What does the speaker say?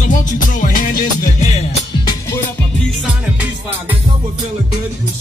So won't you throw a hand in the air? Put up a peace sign and peace find. You know we're feeling good. We